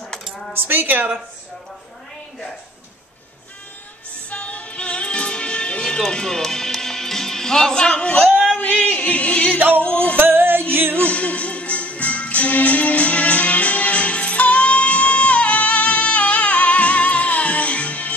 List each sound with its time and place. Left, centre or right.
0.5 s speech: right
4.3 s music: left
8.9 s yodeling: left
9.6 s music: right
9.8 s music: left
10.1 s music: right
11.0 s music: left